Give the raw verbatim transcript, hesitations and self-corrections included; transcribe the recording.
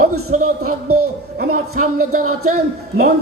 ভবিষ্যতেও থাকবো। আমার সামনে যারা আছেন মঞ্চ।